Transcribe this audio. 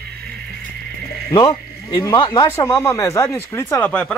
No, in naša mama me je zadnjič klicala, pa je.